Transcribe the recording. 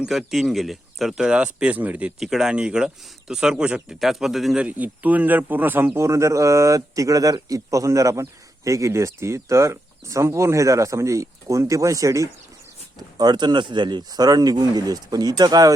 किंवा तीन गेले तर त्याला स्पेस मिळते तिकडं आणि इकडं तो सरकू शकते. त्याच पद्धतीने जर इथून जर पूर्ण संपूर्ण जर तिकडं जर इथपासून जर आपण हे केली असती तर संपूर्ण हे झालं असतं, म्हणजे कोणती पण शेडी अडचण नसती झाली, सरळ निघून गेली असती. पण इथं काय?